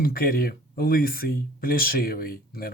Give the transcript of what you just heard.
Бункері, лисий, плішивий, не.